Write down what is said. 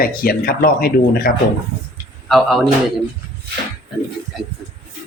เขียนคัดลอกให้ดูนะครับผม เอานี่เลยใช่ไหม อันนี้